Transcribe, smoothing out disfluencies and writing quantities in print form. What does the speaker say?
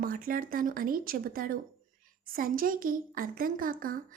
మాట్లాడతాను అని చెబుతాడు. సంజయ్కి అర్థం కాక.